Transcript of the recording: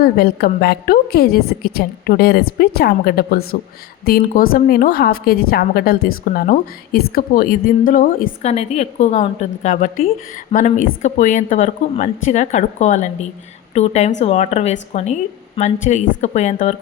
Welcome back to KJC kitchen. Today recipe చామగడ్డ పులుసు. దీనికోసం నేను హాఫ్ కేజీ చామగడ్డలు తీసుకున్నాను. ఇందులో ఇసుక అనేది ఎక్కువగా ఉంటుంది కాబట్టి మనం ఇసుక పోయేంత వరకు మంచిగా కడుక్కోవాలండి. 2 టైమ్స్ వాటర్ వేసుకొని మంచిగా ఇసుక పోయేంత వరకు.